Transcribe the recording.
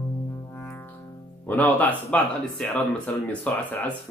هنا وضعت بعض الاستعراض مثلا من سرعة العزف.